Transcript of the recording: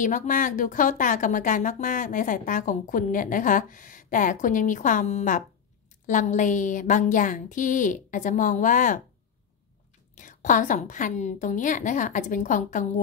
มากๆ ดูเข้าตากรรมการมากๆ ในสายตาของคุณเนี่ยนะคะ แต่คุณยังมีความแบบ ลังเลบางอย่างที่อาจจะมองว่า ความสัมพันธ์ตรงนี้นะคะ อาจจะเป็นความกังวล